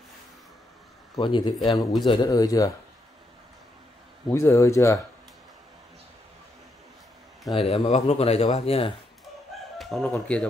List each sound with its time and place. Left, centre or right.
1.1 s speech: centre
1.7 s speech: centre
2.0 s speech: centre
4.3 s speech: centre
7.5 s speech: left
9.8 s speech: centre